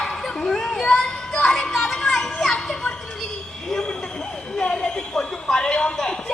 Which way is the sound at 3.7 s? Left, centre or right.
Centre.